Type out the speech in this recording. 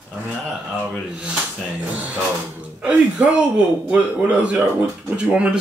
I mean, I already been saying he was cold, but he cold, but what else y'all? What you want me to